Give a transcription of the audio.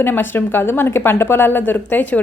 Mushroom కాదు, మనకి పంట పొలాల్లో దొరుకుతాయి.